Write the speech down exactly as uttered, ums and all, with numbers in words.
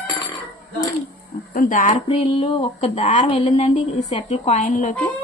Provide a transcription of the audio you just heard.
మొత్తం దారపు రీళ్ళు ఒక్క దారం వెళ్ళిందండి ఈ సెటిల్ కాయిన్లోకి.